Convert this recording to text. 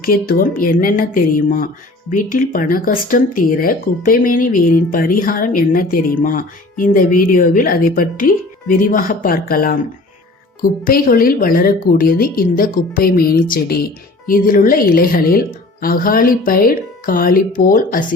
முக்கியத்துவம் என்னென்ன தெரியுமா? வீட்டில் பண கஷ்டம் தீர குப்பைமேனி வேரின் பரிகாரம் என்ன தெரியுமா? இந்த வீடியோவில் அதை பற்றி விரிவாக பார்க்கலாம். குப்பைகளில் வளரக்கூடியது இந்த குப்பைமேனி செடி. இதிலுள்ள இலைகளில் அகாலிபைடு, காலிபோல்.